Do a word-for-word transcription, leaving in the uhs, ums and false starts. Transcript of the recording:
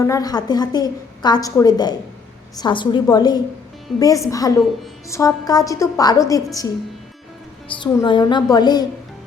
হাতে হাতে কাজ করে দেয়। শাশুড়ি বলে, বেশ ভালো, সব কাজই তো পারো দেখছি। সুনয়না বলে।